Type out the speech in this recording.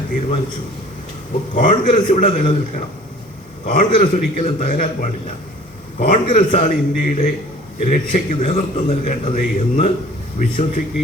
തീരുമാനിച്ചു. അപ്പോൾ കോൺഗ്രസ് ഇവിടെ നിലനിൽക്കണം. കോൺഗ്രസ് ഒരിക്കലും തകരാൻ പാടില്ല. കോൺഗ്രസ്സാണ് ഇന്ത്യയുടെ രക്ഷയ്ക്ക് നേതൃത്വം നൽകേണ്ടത് എന്ന് വിശ്വസിക്കുകയും.